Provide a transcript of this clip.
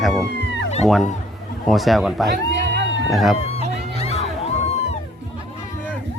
ครับผม ม่วนโฮแซวกันไป นะครับ